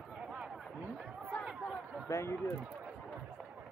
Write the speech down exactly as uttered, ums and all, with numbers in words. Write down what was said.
Hı? Ben yürüyorum.